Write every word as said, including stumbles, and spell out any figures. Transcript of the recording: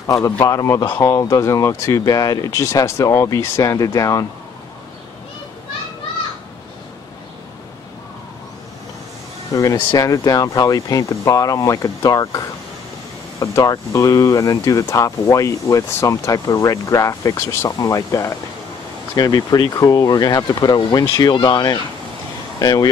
Uh, the bottom of the hull doesn't look too bad. It just has to all be sanded down. We're gonna sand it down, probably paint the bottom like a dark, a dark blue, and then do the top white with some type of red graphics or something like that. It's gonna be pretty cool. We're gonna have to put a windshield on it, and we